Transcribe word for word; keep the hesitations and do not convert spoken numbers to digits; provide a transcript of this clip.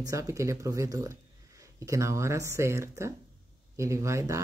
Sabe que Ele é provedor e que na hora certa Ele vai dar.